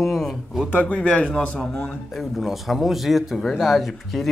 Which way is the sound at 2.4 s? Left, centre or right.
Centre.